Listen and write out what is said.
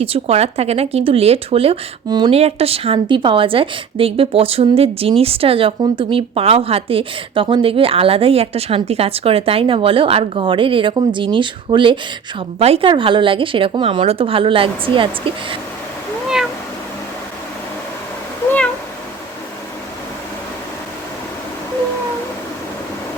কিছু করার থাকে না, কিন্তু লেট হলেও মনে একটা শান্তি পাওয়া যায়। দেখবে পছন্দের জিনিসটা যখন তুমি পাও হাতে, তখন দেখবে আলাদাই একটা শান্তি কাজ করে, তাই না বলো? আর ঘরের এরকম জিনিস হলে সবাইকার ভালো লাগে, সেরকম আমারও তো ভালো লাগছে আজকে।